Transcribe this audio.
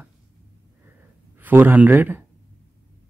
400।